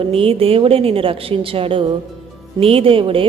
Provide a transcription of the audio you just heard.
నీ దేవుడే నిన్ను రక్షించాడు, నీ దేవుడే.